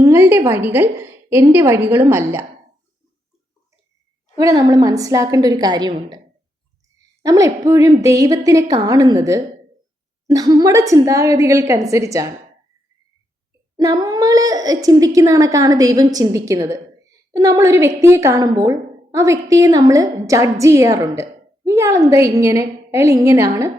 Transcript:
നിങ്ങളുടെ വഴികൾ എന്റെ വഴികളുമല്ല. ഇവിടെ നമ്മൾ മനസ്സിലാക്കേണ്ട ഒരു കാര്യമുണ്ട്. നമ്മളെപ്പോഴും ദൈവത്തിനെ കാണുന്നത് നമ്മുടെ ചിന്താഗതികൾക്കനുസരിച്ചാണ്. നമ്മൾ ചിന്തിക്കുന്ന കണക്കാണ് ദൈവം ചിന്തിക്കുന്നത്. നമ്മളൊരു വ്യക്തിയെ കാണുമ്പോൾ ആ വ്യക്തിയെ നമ്മൾ ജഡ്ജ് ചെയ്യാറുണ്ട്. ഇയാളെന്താ ഇങ്ങനെ, അയാൾ ഇങ്ങനെയാണ്.